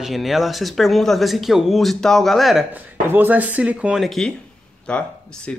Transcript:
Nela. Vocês perguntam às vezes o que eu uso e tal. Galera, eu vou usar esse silicone aqui, tá? Esse